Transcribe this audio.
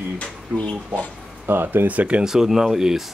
Two port. 22nd. So now is.